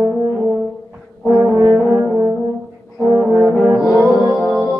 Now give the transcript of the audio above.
Oh.